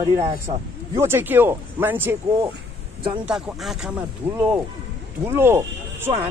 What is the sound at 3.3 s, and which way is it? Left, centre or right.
Speech, centre.